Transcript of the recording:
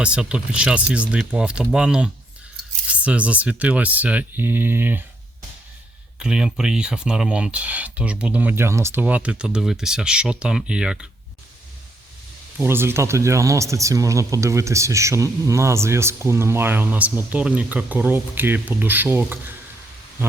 То під час їзди по автобану все засвітилося, і клієнт приїхав на ремонт. Тож будемо діагностувати та дивитися, що там і як. По результату діагностиці можна подивитися, що на зв'язку немає у нас моторника, коробки, подушок.